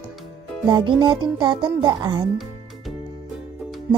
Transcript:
Lagi natin tatandaan na